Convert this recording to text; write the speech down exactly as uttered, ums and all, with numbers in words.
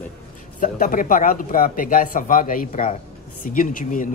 Tá, tá preparado para pegar essa vaga aí, para seguir no time?